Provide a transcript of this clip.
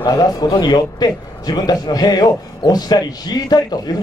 流すことによって自分たちの兵を押したり引いたりというふうに。